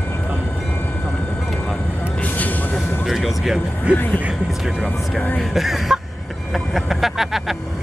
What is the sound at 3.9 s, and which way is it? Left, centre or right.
Speech, right.